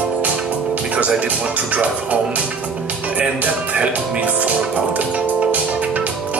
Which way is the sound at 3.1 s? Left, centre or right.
Right.